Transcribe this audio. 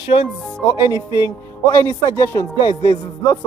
Or anything or any suggestions, guys, there's lots.